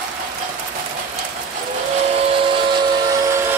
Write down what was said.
(no speech)